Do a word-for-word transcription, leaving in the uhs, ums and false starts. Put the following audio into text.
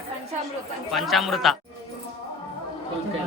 ಪಂಚಾಮೃತ.